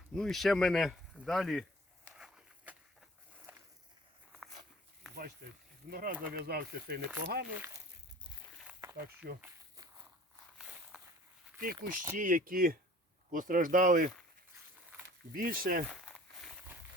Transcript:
Ну і ще в мене далі, бачите, виноград зав'язався цей непогано. Так що ті кущі, які постраждали більше,